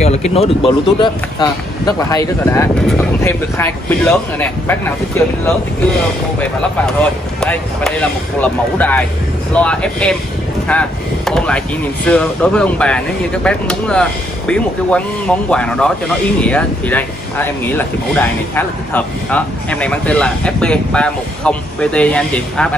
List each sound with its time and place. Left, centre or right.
0.0 s speech: centre
7.3 s speech: centre